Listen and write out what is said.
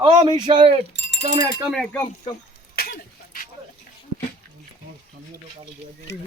O Mir Saheb, come here, come here, come, come.